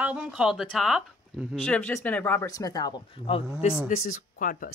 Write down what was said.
Album called The Top should have just been a Robert Smith album. Oh, this is Quadpus.